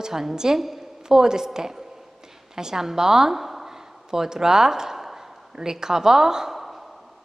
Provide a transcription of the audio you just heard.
전진, forward step. 다시 한번 forward rock, recover.